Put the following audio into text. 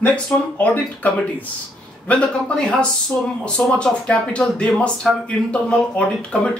Next one, audit committees. When the company has so much of capital, they must have internal audit committee.